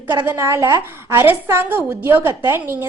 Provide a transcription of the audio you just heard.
இருக்கிறதுனால அரசாங்க உத்தியோகத்தை நீங்க